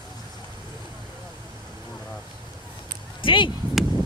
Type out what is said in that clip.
Sim.